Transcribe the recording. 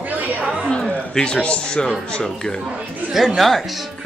These are so, so good. They're nice.